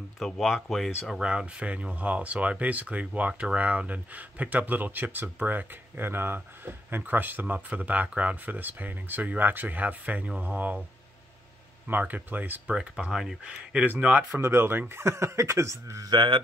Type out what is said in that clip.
The walkways around Faneuil Hall. So I basically walked around and picked up little chips of brick and crushed them up for the background for this painting. So you actually have Faneuil Hall Marketplace brick behind you. It is not from the building because that